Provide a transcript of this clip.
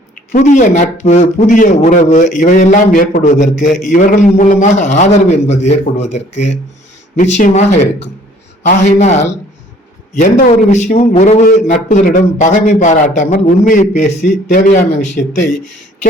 புதிய நட்பு, புதிய உறவு இவையெல்லாம் ஏற்படுவதற்கு, இவர்களின் மூலமாக ஆதரவு என்பது ஏற்படுவதற்கு நிச்சயமாக இருக்கும். ஆகையினால் எந்த ஒரு விஷயமும் உறவு நட்புகளிடம் பகைமை பாராட்டாமல் உண்மையை பேசி தேவையான விஷயத்தை.